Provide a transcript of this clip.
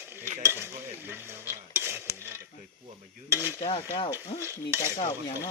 ในใจผมก็แอบลุ้นนะว่าช่างพงน่าจะเคยคั่วมาเยอะ มีจ้าเก้าเอ้อมีจ้าเก้าอย่างเนาะ